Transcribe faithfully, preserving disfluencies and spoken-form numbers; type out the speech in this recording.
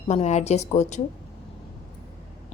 మనం యాడ్ చేసుకోవచ్చు.